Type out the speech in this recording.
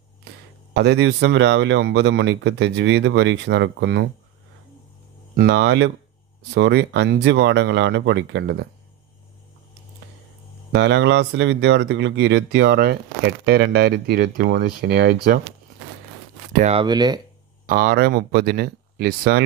അതേ ദിവസം രാവിലെ 9 മണിക്ക് തജ്വീദ് പരീക്ഷ നടക്കുന്നു. 5 പാഠങ്ങളാണ് പഠിക്കേണ്ടത്. നാലാം ക്ലാസ്സിലെ വിദ്യാർത്ഥികൾക്ക് 26/8/2023 ശനിയാഴ്ച രാവിലെ 6:30 ലിസാൻ.